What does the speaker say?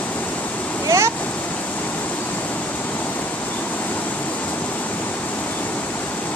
Yep.